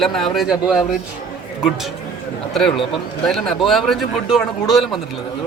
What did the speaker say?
എല്ലാം average, above average, good, അത്രേ ഉള്ളൂ. അപ്പം എന്തായാലും അബോവ് ആവറേജും ഗുഡും ആണ് കൂടുതലും വന്നിട്ടുള്ളത്.